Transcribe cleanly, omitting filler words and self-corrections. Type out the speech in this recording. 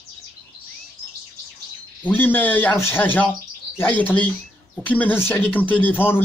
واللي ما يعرفش حاجة يعيط لي، وكي ما نهزش عليكم تليفون.